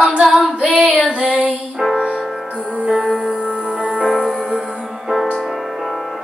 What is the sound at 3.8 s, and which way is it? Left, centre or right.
Music, right.